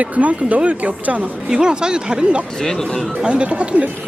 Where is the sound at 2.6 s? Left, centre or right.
Centre.